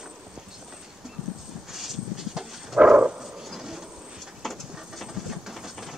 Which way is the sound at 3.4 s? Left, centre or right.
Centre.